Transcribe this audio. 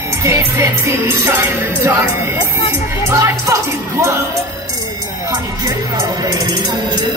Can't see me shine in the darkness. I fucking glow. Honey drip, baby.